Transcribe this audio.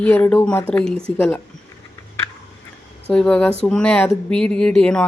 ಈ ಎರಡು ಮಾತ್ರ ಇಲ್ಲಿ ಸಿಗಲ್ಲ. ಸೊ ಇವಾಗ ಸುಮ್ಮನೆ ಅದಕ್ಕೆ ಬೀಡ್ ಗೀಡ್ ಏನೂ.